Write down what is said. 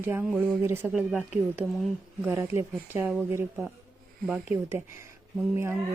आंघोळ वगैरे सगळंच बाकी होतं. मग घरातले फरशा वगैरे बाकी होत्या. मग मी आंघोळ.